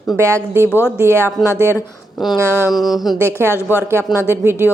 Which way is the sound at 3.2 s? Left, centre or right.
Right.